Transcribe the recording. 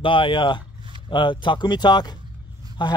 By Takumitak. I